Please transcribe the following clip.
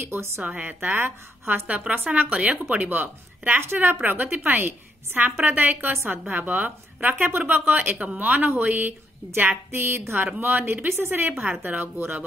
ଓ ସହାୟତା ହସ୍ତ ପ୍ରସାରଣ କରିବାକୁ ପଡ଼ିବ। ରାଷ୍ଟ୍ରର ପ୍ରଗତି ପାଇଁ ସାମ୍ପ୍ରଦାୟିକ ସଦ୍ଭାବ ରକ୍ଷାପୂର୍ବକ ଏକ ମନ ହୋଇ ଜାତି ଧର୍ମ ନିର୍ବିଶେଷରେ ଭାରତର ଗୌରବ।